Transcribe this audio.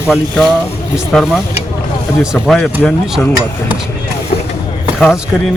પાલિકા વિસ્તારમાં આજે સફાઈ અભિયાનની શરૂઆત કરી છે. ખાસ કરીને.